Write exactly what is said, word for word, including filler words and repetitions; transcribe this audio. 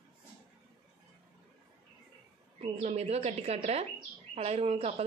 உங்களுக்கு நான் மெதுவாக கட்டி காட்டுறேன், பழகிறவங்களுக்கு அப்போ.